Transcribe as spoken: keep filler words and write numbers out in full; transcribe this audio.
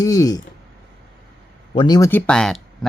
ที่ วันนี้วันที่ แปด